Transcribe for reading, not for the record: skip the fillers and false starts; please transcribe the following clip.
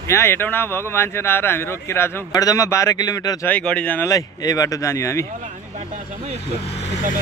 यहाँ हेटौँडामा भएको मान्छेहरू आएर हामी रोकिरहेको छौँ। जम्मा 12 किलोमिटर छ है गढी जानलाई, यही बाटो जाने हो हामी।